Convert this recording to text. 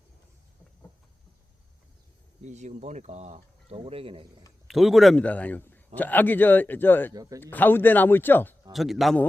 이 지금 보니까 도구래기네 이게. 돌고래입니다, 사장님. 저기 저 가운데 나무 있죠? 저기 나무.